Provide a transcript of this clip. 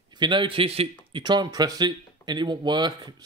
If you notice it, you try and press it and it won't work.